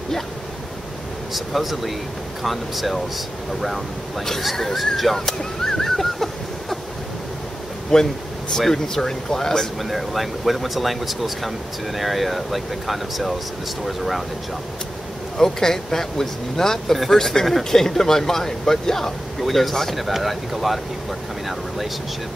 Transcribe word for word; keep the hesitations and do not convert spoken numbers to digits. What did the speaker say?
Yeah. Supposedly, condom sales around language schools jump. When students are in class. When, when they're language, when, once the language schools come to an area, like the condom sales in the stores around it jump. Okay, that was not the first thing that came to my mind, but yeah. But when you're talking about it, I think a lot of people are coming out of relationships.